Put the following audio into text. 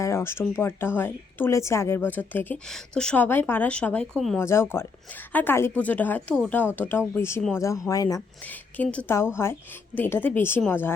অষ্টম পরটা হয়, তুলেছে আগের বছর থেকে। তো সবাই পাড়ার সবাই খুব মজাও করে। আর কালী পুজোটা হয়, তো ওটা অতটাও বেশি মজা হয় না, কিন্তু তাও হয়, কিন্তু এটাতে বেশি মজা হয়।